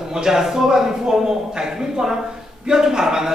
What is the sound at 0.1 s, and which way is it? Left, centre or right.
Speech, centre.